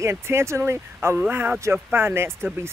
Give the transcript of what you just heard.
Intentionally allowed your finance to be